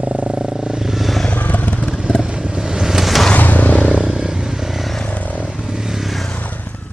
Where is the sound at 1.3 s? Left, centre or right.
Left.